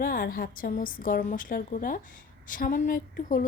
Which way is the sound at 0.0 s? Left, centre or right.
Left.